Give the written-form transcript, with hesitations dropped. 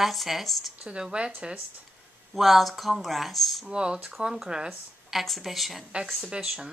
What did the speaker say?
Wettest. To the wettest. World Congress. World Congress. Exhibition. Exhibition.